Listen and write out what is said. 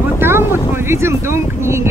Вот там вот мы видим дом книги.